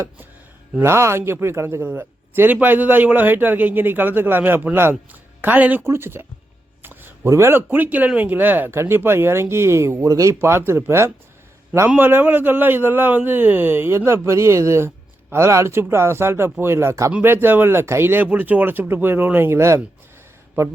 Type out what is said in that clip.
நான் அங்கே போய் கலந்துக்கிறது. சரிப்பா, இதுதான் இவ்வளோ ஹைட்டாக இருக்கே, இங்கே நீ கலந்துக்கலாமே அப்படின்னா காலையிலே குளிச்சுட்டேன். ஒருவேளை குளிக்கலைன்னு வைங்களேன், கண்டிப்பாக இறங்கி ஒரு கை பார்த்துருப்பேன். நம்ம லெவலுக்கெல்லாம் இதெல்லாம் வந்து என்ன பெரிய இது, அதெல்லாம் அடிச்சுவிட்டு அசால்ட்டாக போயிடலாம். கம்பே தேவையில்லை, கையிலே பிடிச்சி உடச்சிவிட்டு போயிடுவோம்னு வைங்களேன். பட்.